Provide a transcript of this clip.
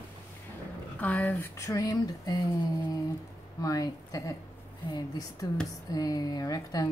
I've trimmed these two rectangles.